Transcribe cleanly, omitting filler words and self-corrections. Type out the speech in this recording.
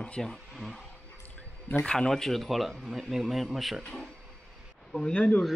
行，能看着这妥了，没事。风险就